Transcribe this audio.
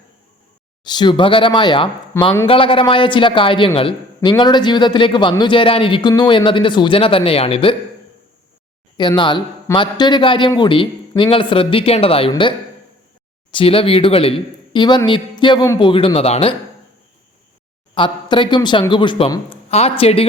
ശുഭകരമായ മംഗളകരമായ ചില കാര്യങ്ങൾ നിങ്ങളുടെ ജീവിതത്തിലേക്ക് വന്നു ചേരാനിരിക്കുന്നു എന്നതിന്റെ സൂചന തന്നെയാണിത്. എന്നാൽ മറ്റൊരു കാര്യം കൂടി നിങ്ങൾ ശ്രദ്ധിക്കേണ്ടതായുണ്ട്. ചില വീടുകളിൽ ഇവ നിത്യവും പൂവിടുന്നതാണ്. അത്രയ്ക്കും ശംഖുപുഷ്പം ആ ചെടികൾ.